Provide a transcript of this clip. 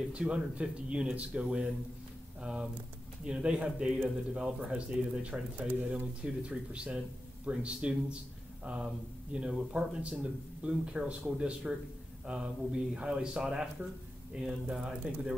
If 250 units go in, they have data, the developer has data, they try to tell you that only 2 to 3% bring students. Apartments in the Bloom Carroll School District will be highly sought after, and I think there